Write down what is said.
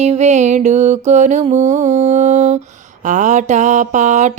వేడుకొనుము. ఆట పాట.